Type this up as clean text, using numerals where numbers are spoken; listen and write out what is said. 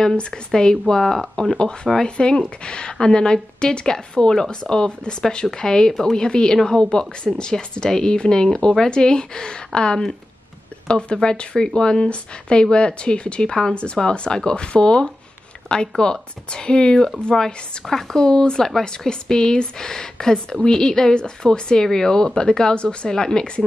Because they were on offer, I think. And then I did get 4 lots of the Special K, but we have eaten a whole box since yesterday evening already. Of the red fruit ones. They were 2 for £2 as well, so I got 4. I got 2 rice crackles, like Rice Krispies, because we eat those for cereal, but the girls also like mixing